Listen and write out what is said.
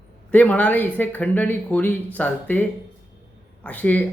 ते म्हणाले, इथे खंडणीखोरी चालते असे.